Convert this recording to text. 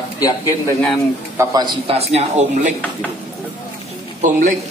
Yakin dengan kapasitasnya Om Lik. Om Lik.